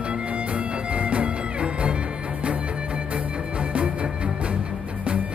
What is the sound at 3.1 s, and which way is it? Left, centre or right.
Music, right.